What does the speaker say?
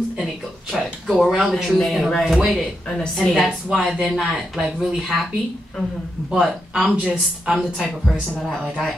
And they try to go around the truth and avoid it. And escape. And that's why they're not like really happy. But I'm the type of person that I like.